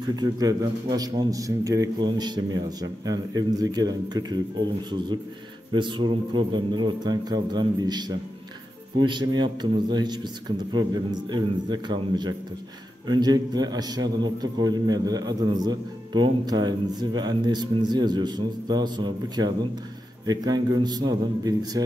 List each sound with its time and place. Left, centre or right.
0.1 s a man's voice: centre
5.7 s a man's voice: right